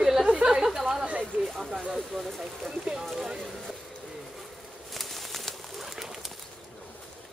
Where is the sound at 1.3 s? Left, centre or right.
Right.